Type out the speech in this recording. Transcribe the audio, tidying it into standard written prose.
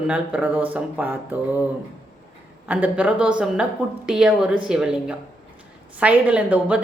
நாள் பிரதோஷம் பார்த்தோம். அந்த பிரதோஷம்னா குட்டியாக ஒரு சிவலிங்கம், சைடில் இந்த.